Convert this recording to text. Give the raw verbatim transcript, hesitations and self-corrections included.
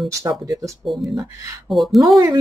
мечта будет исполнена. Вот. Ну и в